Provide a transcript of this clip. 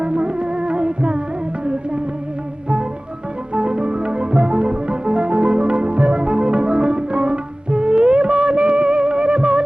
আমায় কাছে চায়। এই মনের।